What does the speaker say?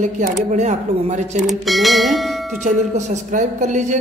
कि आगे बढ़े, आप लोग हमारे चैनल पर नए हैं तो चैनल को सब्सक्राइब कर लीजिए।